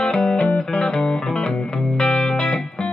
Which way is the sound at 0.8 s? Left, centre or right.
Centre.